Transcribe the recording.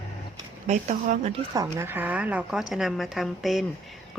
ใบตองอันที่สองนะคะ เราก็จะนำมาทำเป็น